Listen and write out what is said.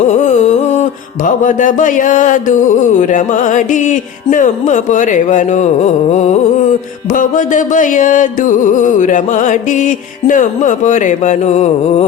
ಭವದ ಭಯ ದೂರ ಮಾಡಿ ನಮ್ಮ ಪೊರೆವನು, ಭವದ ಭಯ ದೂರ ಮಾಡಿ ನಮ್ಮ ಪೊರೆವನು.